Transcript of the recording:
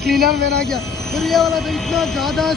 Cleaner man आ गया। और ये वाला तो इतना ज़्यादा।